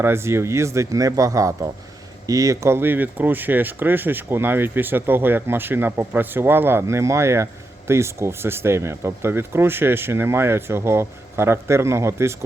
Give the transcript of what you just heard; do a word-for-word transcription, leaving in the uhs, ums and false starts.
Разів, їздить небагато. І коли відкручуєш кришечку, навіть після того, як машина попрацювала, немає тиску в системі. Тобто відкручуєш, і немає цього характерного тиску.